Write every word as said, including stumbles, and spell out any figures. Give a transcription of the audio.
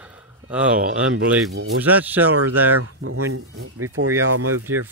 Oh, unbelievable. Was that cellar there when before y'all moved here?